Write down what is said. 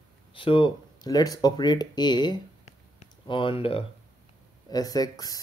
So let's operate A on Sx